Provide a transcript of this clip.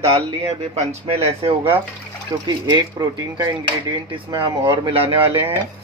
डाल लिए। अभी पंचमेल ऐसे होगा क्योंकि एक प्रोटीन का इंग्रेडिएंट इसमें हम और मिलाने वाले हैं।